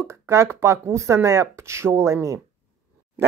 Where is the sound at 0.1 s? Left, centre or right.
Right.